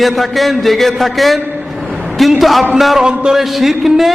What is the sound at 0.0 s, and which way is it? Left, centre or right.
Speech, centre.